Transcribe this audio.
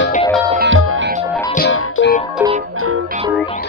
(no speech)